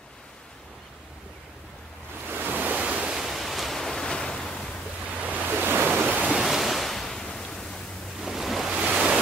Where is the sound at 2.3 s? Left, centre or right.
Right.